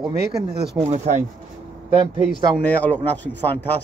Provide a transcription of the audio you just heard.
We're making at this moment in time. Them peas down there are looking absolutely fantastic.